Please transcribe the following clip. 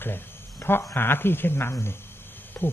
ลนเพราะหาที่เช่นนั้นนี่